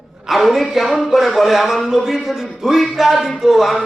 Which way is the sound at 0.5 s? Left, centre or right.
Centre.